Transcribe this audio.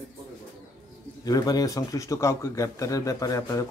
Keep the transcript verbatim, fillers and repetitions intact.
এ ব্যাপারে সংশ্লিষ্ট কাউকে গ্রেপ্তারের ব্যাপারে আপনারা?